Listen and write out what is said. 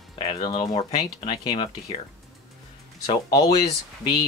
I added a little more paint and I came up to here. So always be